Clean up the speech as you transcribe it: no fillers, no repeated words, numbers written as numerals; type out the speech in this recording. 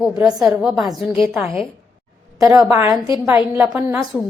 खोबरं सर्व भाजून घेत आहे. तर बाळंतीण बाईंना पण ना.